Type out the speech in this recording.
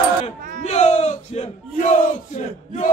Yorkshire, Yorkshire, Yorkshire.